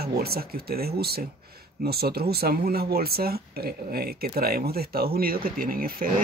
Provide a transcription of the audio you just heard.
Bolsas que ustedes usen. Nosotros usamos unas bolsas que traemos de Estados Unidos que tienen FDA.